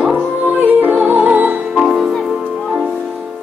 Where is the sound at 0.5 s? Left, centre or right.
Right.